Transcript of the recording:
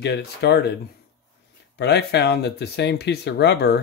Get it started. But I found that the same piece of rubber